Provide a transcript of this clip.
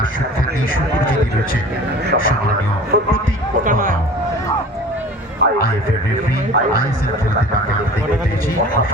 সুখ্যাতি সুপরিচিতি রয়েছে সম্মাননীয় প্রতীক IFA referee, ISL খেলাতে তাকে আমরা দেখতে পেয়েছি।